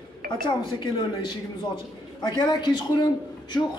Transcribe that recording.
Qachon bo'lsa kelaverlar, eshigimiz ochiq. Akalar, kechqurun shu.